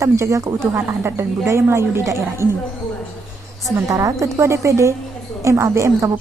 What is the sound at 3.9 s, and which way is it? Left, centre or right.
Speech, right.